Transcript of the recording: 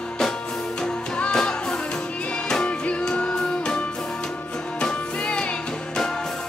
I wanna hear you sing.